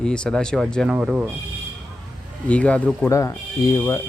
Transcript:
ಈ ಸದಾಶಿವ ಅಜ್ಜನವರು ಈಗಾದರೂ ಕೂಡ ಈ.